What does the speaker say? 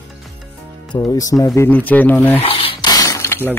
तो इसमें भी नीचे इन्होंने लगभग।